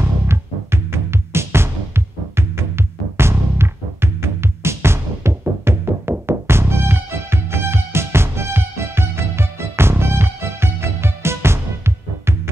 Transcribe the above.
(no speech)